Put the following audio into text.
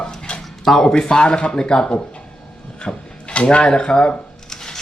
เตาอบไฟฟ้านะครับในการอบ ครับง่ายๆนะครับ